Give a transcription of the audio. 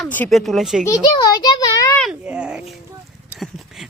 ছিপে তুলেছে এগুলো। দিদি, ওইটা মাম। এক।